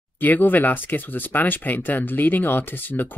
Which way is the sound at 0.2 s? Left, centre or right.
Left.